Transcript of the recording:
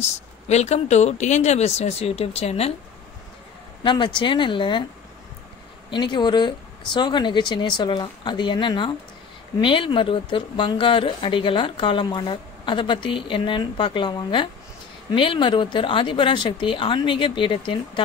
Welcome to TNJ business YouTube channel. நம்ம சேனலில் இன்றைக்கி ஒரு சோக நிகழ்ச்சினே சொல்லலாம். அது என்னென்னா, மேல்மருவத்தூர் பங்காரு அடிகளார் காலமானார். அதை பற்றி என்னன்னு பார்க்கலாம் வாங்க. மேல்மருவத்தூர் ஆதிபராசக்தி ஆன்மீக பீடத்தின்